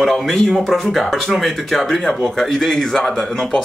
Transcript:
Moral nenhuma pra julgar. A partir do momento que eu abri minha boca e dei risada, eu não posso